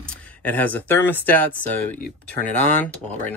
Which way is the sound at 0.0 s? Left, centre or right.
Centre.